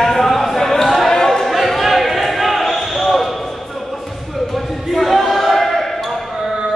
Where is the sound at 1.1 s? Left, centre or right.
Centre.